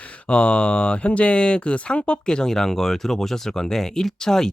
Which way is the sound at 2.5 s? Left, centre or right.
Centre.